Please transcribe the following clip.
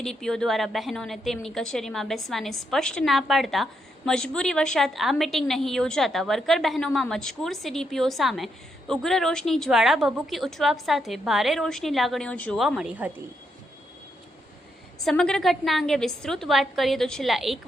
CDPO દ્વારા બહેનોને તેમની કચેરીમાં બેસવાની સ્પષ્ટ ના પાડતા મજબૂરી વશાત આ મિટિંગ નહીં યોજાતા વર્કર બહેનોમાં મજકૂર સીડીપીઓ સામે ઉગ્ર રોષની જ્વાળા ભભૂકી ઉઠવા સાથે ભારે રોષની લાગણીઓ જોવા મળી હતી. સમગ્ર ઘટના અંગે વિસ્તૃત વાત કરીએ તો છેલ્લા એક